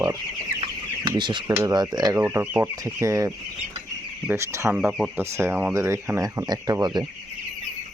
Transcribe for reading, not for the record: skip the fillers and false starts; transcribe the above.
বিশেষ করে রাত 11টার পর থেকে বেশ ঠান্ডা পড়তেছে। আমাদের এখানে এখন 1টা বাজে।